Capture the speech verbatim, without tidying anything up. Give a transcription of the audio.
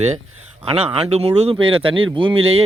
ஆனால் ஆண்டு முழுவதும் பெய்கிற தண்ணீர் பூமியிலேயே.